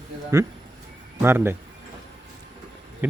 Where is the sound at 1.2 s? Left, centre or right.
Centre.